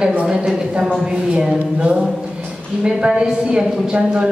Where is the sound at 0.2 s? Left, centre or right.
Centre.